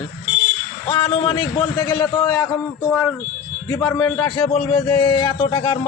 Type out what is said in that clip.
আনুমানিক বলতে গেলে তো এখন তোমার ডিপার্টমেন্ট আসে বলবে যে এত টাকার।